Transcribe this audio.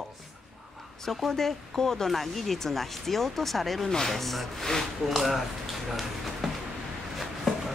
そこで高度な技術が必要とされるのです。こが嫌い。